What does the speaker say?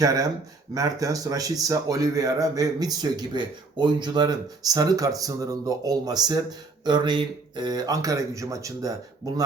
Kerem, Mertens, Rashica, Oliveira ve Mitso gibi oyuncuların sarı kart sınırında olması, örneğin Ankaragücü maçında bunlar.